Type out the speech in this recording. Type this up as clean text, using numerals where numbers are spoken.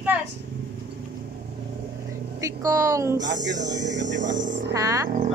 Tikong. Ha?